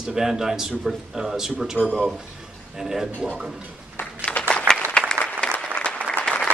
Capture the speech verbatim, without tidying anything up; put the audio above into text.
The Van Dyne Super, uh, Super Turbo. And Ed, welcome.